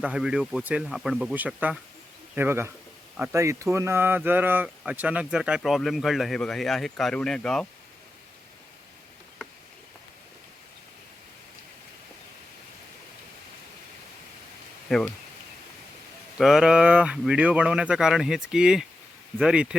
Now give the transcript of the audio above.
हा व्हिडिओ पोचेल. आपण बघू शकता, हे बघा, आता इथून जर अचानक जर काय प्रॉब्लेम घडलं, हे बघा, हे आहे कारिवणे गाव. हे बघा, तर व्हिडिओ बनवण्याचं कारण हेच की जर इथे